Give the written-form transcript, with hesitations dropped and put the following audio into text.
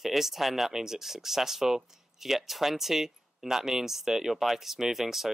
If it is 10, that means it's successful. If you get 20, then that means that your bike is moving, so